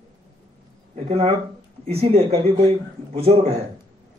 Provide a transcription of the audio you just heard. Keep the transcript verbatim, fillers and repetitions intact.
लेकिन आप इसीलिए कभी कोई बुजुर्ग है।